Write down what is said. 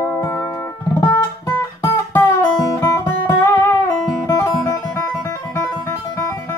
(no speech)